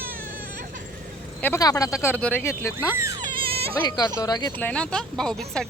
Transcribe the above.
हे बघा, आपण आता करदोरे घेतलेत ना. हे बघ, हे करदोरा घेतलाय ना आता भाऊबीजसाठी.